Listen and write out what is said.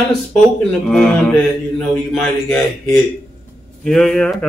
Of spoken upon that, you know, you might have got hit. Yeah, I got.